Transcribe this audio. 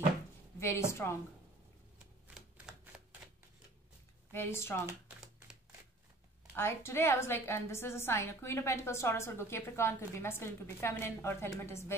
Very strong. Very strong. Today I was like, and this is a sign, a Queen of Pentacles, Taurus, Virgo, Capricorn, could be masculine, could be feminine. Earth element is very